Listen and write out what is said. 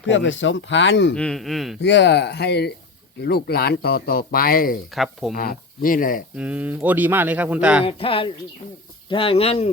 เพื่อผสมพันธุ์ อืมอืม เพื่อให้ลูกหลานต่อไป ครับผม ครับนี่แหละ อืมโอ้ดีมากเลยครับคุณตา ถ้างั้น